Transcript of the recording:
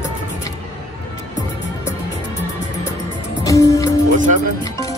What's happening?